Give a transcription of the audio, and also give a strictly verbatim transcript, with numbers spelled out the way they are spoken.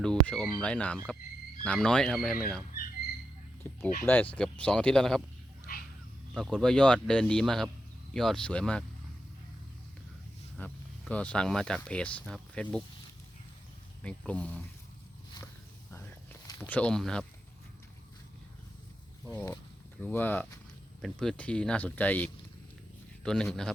ดูชะอมไร้หนามครับหนามน้อยนะครับไม่ใช่ไม่หนาม ที่ปลูกได้เกือบสองอาทิตย์แล้วนะครับ ปรากฏว่ายอดเดินดีมากครับ ยอดสวยมาก ครับ ก็สั่งมาจากเพจนะครับ Facebook ในกลุ่ม ปลูกชะอมนะครับ ก็ถือว่าเป็นพืชที่น่าสนใจอีก ตัวหนึ่งนะครับ